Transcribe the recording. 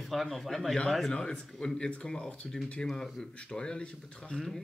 Fragen auf einmal. Ja, genau. Und jetzt kommen wir auch zu dem Thema steuerliche Betrachtung.